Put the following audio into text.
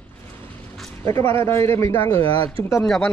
Đây các bạn ở đây, mình đang ở trung tâm nhà văn.